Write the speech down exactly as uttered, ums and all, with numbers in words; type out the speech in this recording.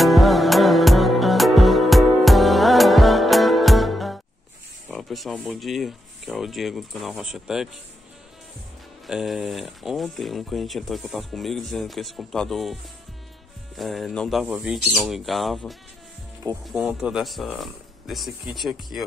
Fala pessoal, bom dia, que é o Diego do canal Rocha Tech. É, ontem um cliente entrou em contato comigo dizendo que esse computador é, não dava vídeo, não ligava, por conta dessa, desse kit aqui, ó.